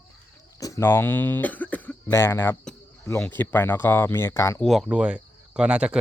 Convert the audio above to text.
น้อง แดงนะครับ ลงคลิปไปเนาะก็มีอาการอ้วกด้วย ก็น่าจะเกิด